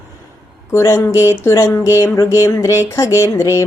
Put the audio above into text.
कुरङ्गे तुरङ्गे मृगेन्द्रे खगेन्द्रे।